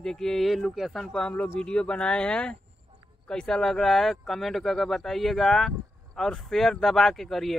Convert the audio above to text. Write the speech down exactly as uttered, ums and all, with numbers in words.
देखिए ये लोकेशन पर हम लोग वीडियो बनाए हैं, कैसा लग रहा है कमेंट करके बताइएगा और शेयर दबा के करिए।